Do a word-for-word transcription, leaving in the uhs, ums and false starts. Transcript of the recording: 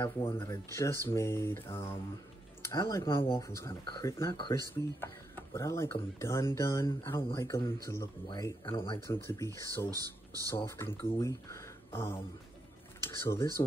I have one that I just made. Um, I like my waffles kind of cri- not crispy, but I like them done done. I don't like them to look white. I don't like them to be so soft and gooey. Um, so this one.